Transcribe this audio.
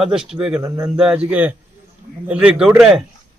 ಆದಷ್ಟು ಬೇಗ ನನ್ನ ಅಂದಾಜಿಗೆ ಎಲ್ರಿ ಗೌಡ್ರೆ.